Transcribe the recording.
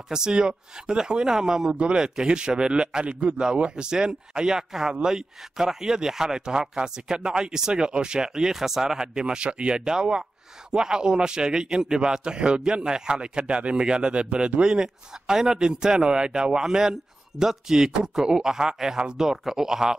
Ka siiyo. Madaxweynaha maamul goboleedka Hirshabeelle Cali Guudlaawe Xuseen ayaa ka hadlay qaraxyadii xalayto halkaasi ka dhacay, isaga oo shaaciyey khasaaraha dhimasho iyo dhaawac. Waxa uuna sheegay in dhibaato xooggan ay xalay ka dhacday magaalada Beledweyne, ayna dhinteen oo ay dhaawacmeen dadkii kurka u ahaa ee haldoorka u ahaa.